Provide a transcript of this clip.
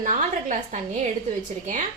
4.5 class தண்ணியை எடுத்து வச்சிருக்கேன்.